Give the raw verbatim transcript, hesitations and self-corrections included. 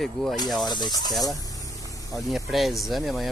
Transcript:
Chegou aí a hora da Estela. Aulinha pré-exame, amanhã.